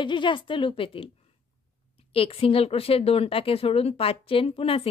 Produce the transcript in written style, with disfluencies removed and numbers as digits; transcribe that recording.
जास्त लूप येतील. एक सिंगल क्रोशे, दोन टाके सोडून 5 चेन, पुन्हा.